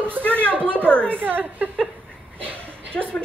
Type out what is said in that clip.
Studio bloopers. Oh my God. Just when